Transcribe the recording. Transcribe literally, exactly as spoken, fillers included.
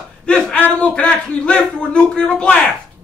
This animal can actually live through a nuclear blast.